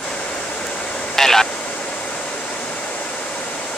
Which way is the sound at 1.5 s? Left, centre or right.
Left.